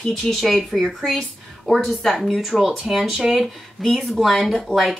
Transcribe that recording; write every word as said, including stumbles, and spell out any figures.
Peachy shade for your crease or just that neutral tan shade. These blend like